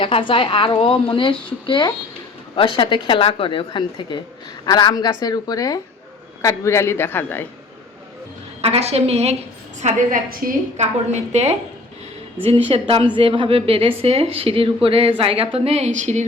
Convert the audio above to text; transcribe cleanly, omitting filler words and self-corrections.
দেখা যায়। আর ও মনের সুখে ওর সাথে খেলা করে ওখান থেকে। আর আম গাছের উপরে কাঠবিড়ালি দেখা যায়। আকাশে মেঘ, ছাদে যাচ্ছি কাপড় নিতে। জিনিসের দাম যেভাবে বেড়েছে, সিঁড়ির উপরে জায়গা তো নেই, সিঁড়ির।